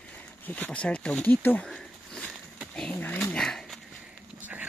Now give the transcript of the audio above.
Aquí hay que pasar el tronquito. Venga, venga. Nos